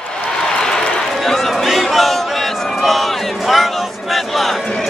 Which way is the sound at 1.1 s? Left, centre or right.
Centre.